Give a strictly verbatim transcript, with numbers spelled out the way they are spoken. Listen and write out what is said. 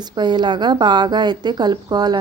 కలిసిపోయేలాగా బాగా అయితే కలుపుకోవాలి.